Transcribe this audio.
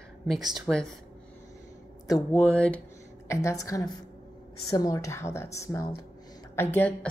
mixed with the wood, and that's kind of similar to how that smelled. I get a